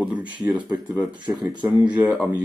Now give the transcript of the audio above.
Područí, respektive všechny přemůže a.